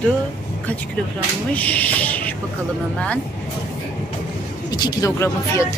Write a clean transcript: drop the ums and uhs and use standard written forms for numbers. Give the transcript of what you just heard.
Kaç kilogrammış? Bakalım hemen. 2 kilogramın fiyatı.